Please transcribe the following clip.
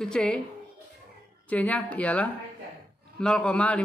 C-nya ialah 0,5.